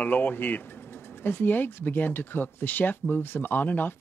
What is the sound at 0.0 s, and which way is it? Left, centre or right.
Speech, left.